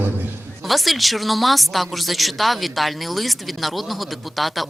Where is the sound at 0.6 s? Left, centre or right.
Centre.